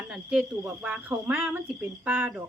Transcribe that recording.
นั่นเจ๊ตู่บอกว่าเข้ามามันสิเป็นป่าดอก